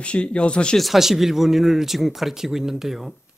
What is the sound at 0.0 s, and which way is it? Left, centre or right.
Speech, left.